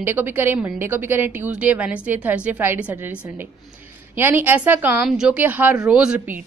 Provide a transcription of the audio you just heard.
को भी करें, मंडे को भी करें, Tuesday, Wednesday, Thursday, Friday, Saturday, Sunday, यानी ऐसा काम जो कि हर रोज़ रिपीट।